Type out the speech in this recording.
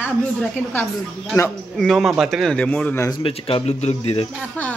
A bloeddruk, yu luku a bloeddruk. No, no, ma batterij no de moro, dan is een beetje ka bloeddruk direct.